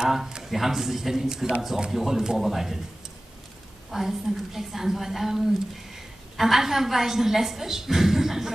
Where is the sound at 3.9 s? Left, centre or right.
Centre.